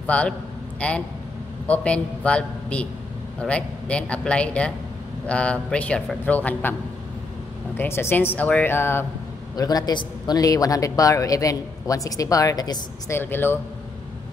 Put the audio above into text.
Valve and open valve B. Alright, then apply the pressure through hand pump. Okay, so since our we're gonna test only 100 bar or even 160 bar, that is still below.